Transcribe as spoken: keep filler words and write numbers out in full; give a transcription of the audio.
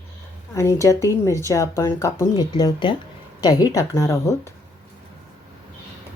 आणि ज्या तीन मिरच्या आपण कापून घेतल्या होत्या त्याही टाकणार आहोत.